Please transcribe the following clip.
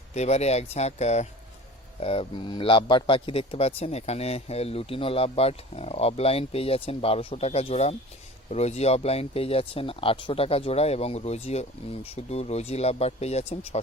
তো এবারে এক ঝাঁক লাভবার্ড পাখি দেখতে পাচ্ছেন। এখানে lutino lovebird offline পেয়ে যাচ্ছেন 1200 টাকা জোড়া, রোজি অফলাইন পেয়ে যাচ্ছেন 800 টাকা জোড়া এবং রোজি শুধু রোজি লাভবার্ড পেয়ে যাচ্ছেন।